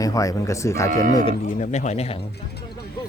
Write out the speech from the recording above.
ในหอยมันก็ซื้อขายเปลี่ยนมือกันดีนะครับในหอยในหาง